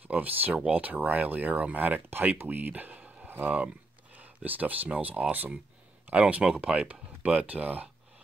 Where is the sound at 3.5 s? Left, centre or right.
Right.